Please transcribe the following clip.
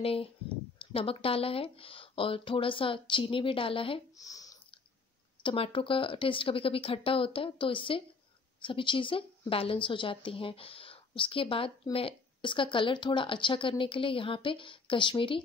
मैंने नमक डाला है और थोड़ा सा चीनी भी डाला है। टमाटरों का टेस्ट कभी कभी खट्टा होता है तो इससे सभी चीज़ें बैलेंस हो जाती हैं। उसके बाद मैं इसका कलर थोड़ा अच्छा करने के लिए यहाँ पे कश्मीरी।